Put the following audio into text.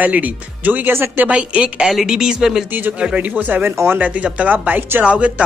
LED, जो कि कह सकते हैं भाई एक LED भी इसमें मिलती है जो कि 24/7 ऑन रहती है जब तक आप बाइक चलाओगे तब।